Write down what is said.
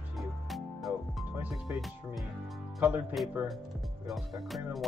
To you. So 26 pages for me, colored paper. We also got cream and